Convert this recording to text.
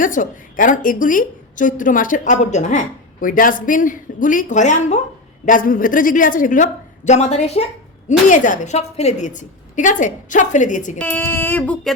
বুঝেছো? কারণ এগুলি চৈত্র মাসের আবর্জনা। হ্যাঁ, ওই ডাস্টবিনগুলি ঘরে আনবো, ডাস্টবিন ভেতরে যেগুলি আছে সেগুলো সব জমাদার এসে নিয়ে যাবে। সব ফেলে দিয়েছি, ঠিক আছে, সব ফেলে দিয়েছি। বুকে।